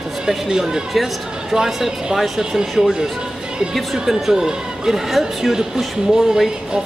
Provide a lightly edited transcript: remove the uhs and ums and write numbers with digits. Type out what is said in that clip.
Especially on your chest, triceps, biceps and shoulders. It gives you control. It helps you to push more weight off.